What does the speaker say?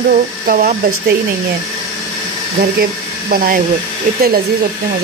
कबाब बचते ही नहीं हैं घर के बनाए हुए, इतने लजीज और इतने मज़े।